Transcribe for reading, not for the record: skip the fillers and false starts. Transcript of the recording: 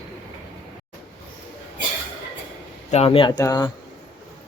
तर आम्ही आता.